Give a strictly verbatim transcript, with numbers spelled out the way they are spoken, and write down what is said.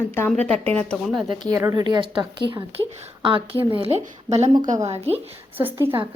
ತಾಮ್ರ ತಟ್ಟೆನ ತೊಗೊಂಡು ಅದಕ್ಕೆ ಎರಡು ಹಿಡಿ ಅಷ್ಟು ಅಕ್ಕಿ ಹಾಕಿ, ಆ ಅಕ್ಕಿಯ ಮೇಲೆ ಬಲಮುಖವಾಗಿ ಸ್ವಸ್ತಿಕ.